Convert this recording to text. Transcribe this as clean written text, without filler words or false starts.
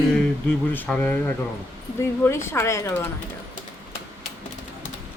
2 ভরি 11.5 আনা। 2 ভরি 11.5 আনা এটা।